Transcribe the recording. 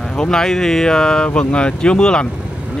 Hôm nay thì vẫn chưa mưa lạnh.